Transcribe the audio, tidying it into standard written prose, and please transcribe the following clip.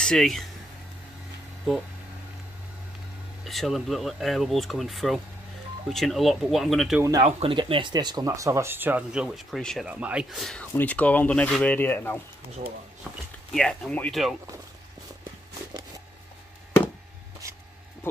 See, but it's them little air bubbles coming through, which isn't a lot. But what I'm going to do now, I'm going to get my SDS gun, that's our charging drill, which appreciate that, Matty. We need to go around on every radiator now. Yeah, and what you do, put